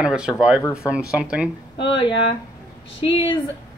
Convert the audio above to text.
Kind of a survivor from something? Oh yeah. She is.